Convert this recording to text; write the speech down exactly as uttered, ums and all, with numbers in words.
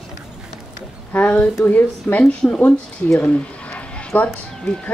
Herr, du hilfst Menschen und Tieren. Gott, wie